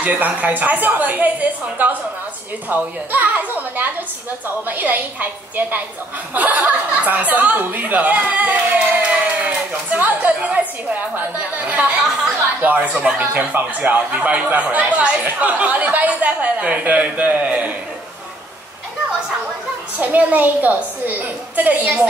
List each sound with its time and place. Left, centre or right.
0.2 s a woman's voice: right
20.0 s speech: right